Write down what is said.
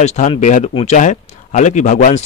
स्थान बेहद ऊंचा है। हालांकि भगवान।